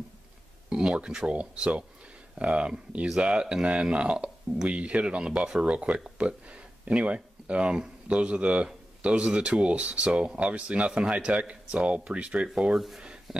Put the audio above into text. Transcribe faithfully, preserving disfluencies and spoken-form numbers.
more control. So um, use that, and then I'll, we hit it on the buffer real quick. But anyway, um, those are the those are the tools. So obviously nothing high tech. It's all pretty straightforward.